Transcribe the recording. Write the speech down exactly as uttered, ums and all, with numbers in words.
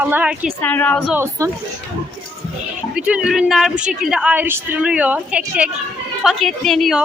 Allah herkesten razı olsun. Bütün ürünler bu şekilde ayrıştırılıyor. Tek tek paketleniyor.